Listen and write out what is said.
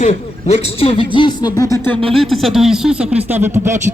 Якщо ви дійсно будете молитися до Ісуса Христа, ви побачите.